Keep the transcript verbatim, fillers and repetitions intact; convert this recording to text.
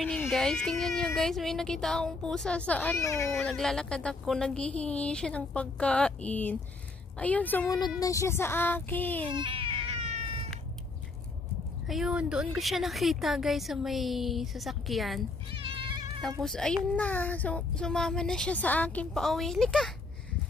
Morning guys, tingnan niyo guys, may nakita akong pusa sa ano, naglalakad ako, naghihingi siya ng pagkain. Ayun, sumunod na siya sa akin. Ayun, doon ko siya nakita guys sa may sasakyan. Tapos ayun na, so, sumama na siya sa akin pauwi. Lika!